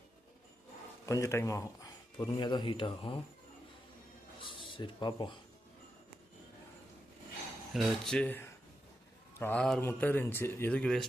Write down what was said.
கொஞ்சம் டைம் ஆகும், பொறுமையாக தான் ஹீட் ஆகும். சரி பார்ப்போம். இதை வச்சு ஒரு 6 முட்டை இருந்துச்சு, எதுக்கு வேஸ்ட்.